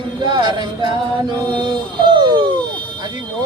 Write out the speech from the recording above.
రంగాను అది.